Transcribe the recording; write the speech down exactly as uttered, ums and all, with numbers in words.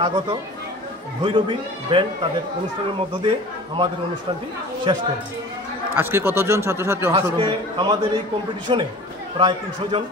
আগত ভৈরবী ব্যান্ড তাদের অনুষ্ঠানের মধ্য দিয়ে আমাদের অনুষ্ঠানটি শেষ করবে। আজকে কতজন ছাত্রছাত্রী অংশগ্রহণ? আজকে আমাদের এই কম্পিটিশনে প্রায় তিনশো জন।